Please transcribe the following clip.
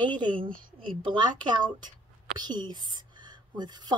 Creating a blackout piece with